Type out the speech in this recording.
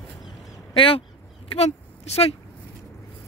Here, come on, this way.